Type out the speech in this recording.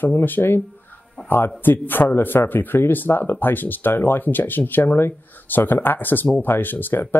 From the machine. I did prolotherapy previous to that, but patients don't like injections generally, so I can access more patients, get